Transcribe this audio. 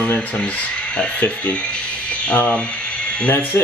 Momentum's at 50. And that's it.